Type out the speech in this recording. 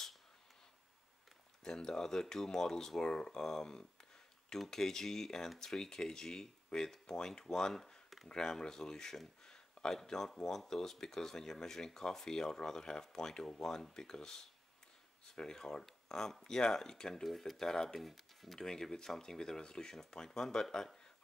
Then the other two models were 2 kg and 3 kg with 0.1 gram resolution. I did not want those because when you're measuring coffee, I would rather have 0.01 because it's very hard. Yeah, you can do it with that. I've been doing it with something with a resolution of 0.1, but I